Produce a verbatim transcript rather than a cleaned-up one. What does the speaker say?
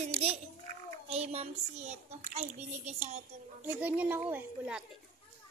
Hindi. Kay Ma'am si ito. Ay, binigay sa ito ng Ma'am. May ganyan ako eh, bulate.